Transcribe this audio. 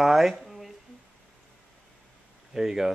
There you go.